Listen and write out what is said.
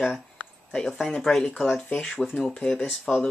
That you'll find the brightly coloured fish with no purpose for.